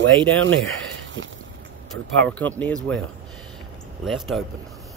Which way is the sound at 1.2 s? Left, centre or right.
Right.